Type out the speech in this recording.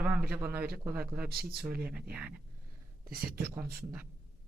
Bile bana öyle kolay kolay bir şey söyleyemedi yani. Tesettür konusunda.